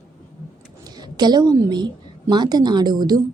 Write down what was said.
ಕೆಲವೊಮ್ಮೆ ಮಾತನಾಡುವುದು.